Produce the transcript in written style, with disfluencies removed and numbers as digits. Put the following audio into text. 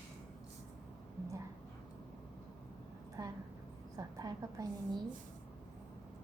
นี่ค่ะ ผ้าสอดผ้าเข้าไปในนี้